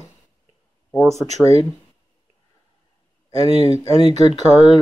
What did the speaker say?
Or for trade. Any good card.